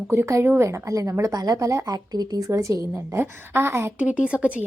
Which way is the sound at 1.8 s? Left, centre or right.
Right.